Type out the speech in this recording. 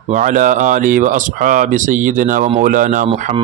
വഅലാ ആലി വഅസ്ഹാബി സയ്യിദിന വമൗലാന മുഹമ്മദ്.